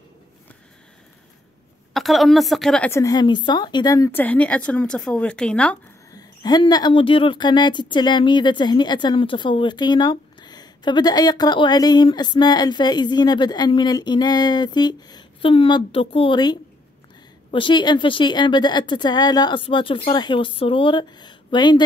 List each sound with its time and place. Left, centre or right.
2.0 s a woman's voice: centre
6.1 s a woman's voice: centre